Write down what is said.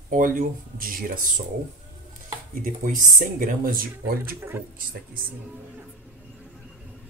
Óleo de girassol e depois 100 gramas de óleo de coco, que está aqui 100 gramas.